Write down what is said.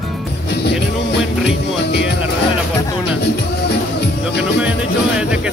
Tienen un buen ritmo aquí en la Rueda de la Fortuna. Lo que no me habían dicho es de que